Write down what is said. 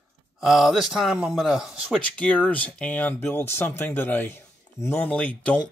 This time I'm going to switch gears and build something that I normally don't